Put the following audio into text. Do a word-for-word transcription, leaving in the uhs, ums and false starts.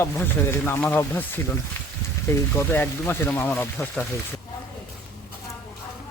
অভ্যাস হয়ে গেছে, কিন্তু আমার অভ্যাস ছিল না। এই গত এক দু মাস এরকম আমার অভ্যাসটা হয়েছে।